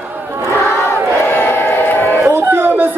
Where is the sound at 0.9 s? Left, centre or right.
Left.